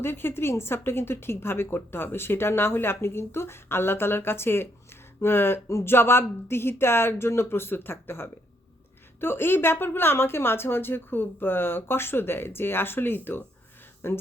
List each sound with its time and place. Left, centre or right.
0.0 s a woman's voice: left